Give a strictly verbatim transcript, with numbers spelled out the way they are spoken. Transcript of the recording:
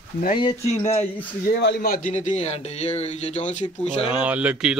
नहीं, ये चीना है। इस ये वाली मादी ने दिए हैं अंडे। ये ये जौन सी पूछ रहे हैं। हाँ, लकी।